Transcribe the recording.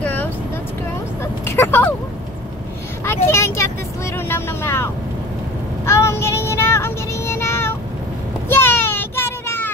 Gross, that's gross, that's gross. I can't get this little num num out. Oh, I'm getting it out, I'm getting it out. Yay, I got it out.